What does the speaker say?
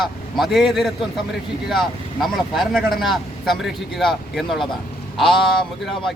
മതേതരത്വം സംരക്ഷിക്കുക, നമ്മളെ ഭരണഘടന സംരക്ഷിക്കുക എന്നുള്ളതാണ്. ആ മുദ്രാവാക്യം.